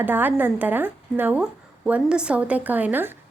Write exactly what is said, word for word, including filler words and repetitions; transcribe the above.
ಅದಾದ ನಂತರ ನಾವು ಒಂದು ಸೌತೆಕಾಯಿನ.